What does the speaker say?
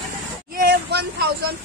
ये 1000।